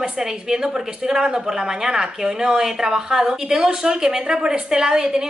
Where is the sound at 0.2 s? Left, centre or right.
Centre.